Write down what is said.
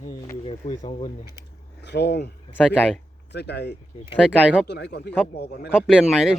อยู่กับปุ้ยสองคนเนี่ย คลอง ไส้ไก่ ไส้ไก่ โอเคครับ ไส้ไก่เขา ตัวไหนก่อนพี่ เขา เอาบอกก่อนไหม เขาเปลี่ยนใหม่ได้